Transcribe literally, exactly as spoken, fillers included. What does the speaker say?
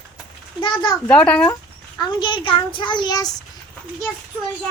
দাদা। যাও টাঙাও। আমি গিয়ে গামছা লিয়ে আস গিয়ে চলে।